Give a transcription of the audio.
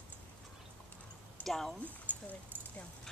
Down. Lily, down.